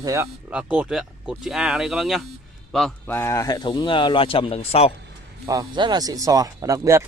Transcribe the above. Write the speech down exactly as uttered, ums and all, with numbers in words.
Thế ạ, là cột đấy ạ, cột chữ A đây các bác nhá. Vâng, và hệ thống loa trầm đằng sau. Vâng, rất là xịn sò. Và đặc biệt.